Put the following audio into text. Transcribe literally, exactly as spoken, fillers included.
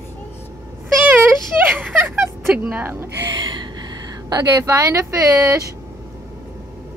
Fish! Yes! Tignan. Okay, find a fish.